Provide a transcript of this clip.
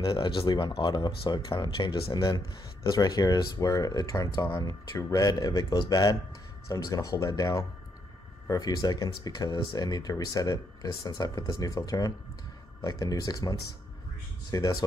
I just leave on auto, so it kind of changes. And then this right here is where it turns on to red if it goes bad. So I'm just gonna hold that down for a few seconds because I need to reset it since I put this new filter in, like the new 6 months. See, that's what.